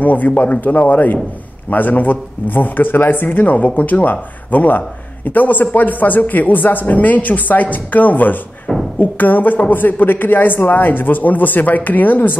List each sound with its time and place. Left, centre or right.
0.0 s a woman's voice: left